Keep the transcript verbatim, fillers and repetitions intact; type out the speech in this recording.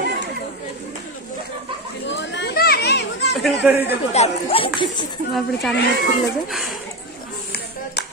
बापरे, चांगलं फिरलं.